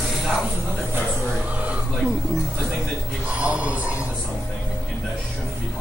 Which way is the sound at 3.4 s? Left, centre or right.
Centre.